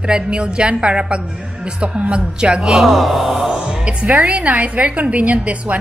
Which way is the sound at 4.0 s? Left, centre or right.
Right.